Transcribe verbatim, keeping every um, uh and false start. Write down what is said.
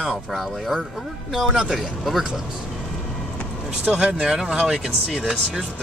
Probably. Or, or no, we're not there yet, but we're close. We're still heading there. I don't know how you can see this. Here's what the